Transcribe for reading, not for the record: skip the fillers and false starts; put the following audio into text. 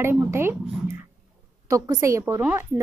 முட்டை தொக்கு செய்ய போகிறோம். இந்த